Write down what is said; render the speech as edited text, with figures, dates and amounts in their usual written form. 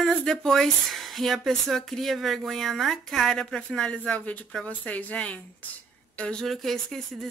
Anos depois, e a pessoa cria vergonha na cara pra finalizar o vídeo pra vocês, gente. Eu juro que eu esqueci de